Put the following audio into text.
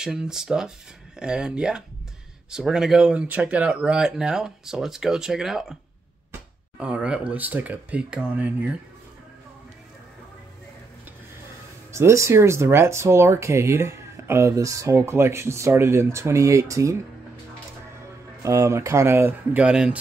Stuff, and yeah, so we're gonna go and check that out right now. So let's go check it out. All right, well, let's take a peek on in here. So this here is the Ratshole Arcade. This whole collection started in 2018. I kind of got into